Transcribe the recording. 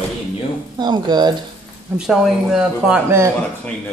And you? I'm good. I'm showing the apartment. We want to clean.